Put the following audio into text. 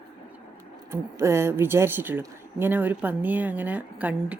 വിചാരിച്ചിട്ടുള്ളൂ. ഇങ്ങനെ ഒരു പന്നിയെ അങ്ങനെ കണ്ടിട്ട്.